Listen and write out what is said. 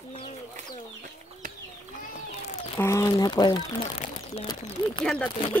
Ah, no puedo. No, ¿Qué anda?